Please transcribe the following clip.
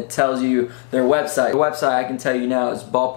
It tells you their website. The website I can tell you now is